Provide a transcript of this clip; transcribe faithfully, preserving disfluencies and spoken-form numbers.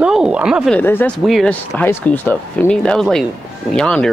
No, I'm not finna. That's, that's weird. That's high school stuff. For me, that was like yonder.